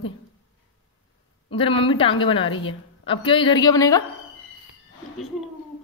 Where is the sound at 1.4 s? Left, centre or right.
Centre.